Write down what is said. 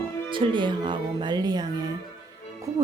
천리향하고 만리향의 구분.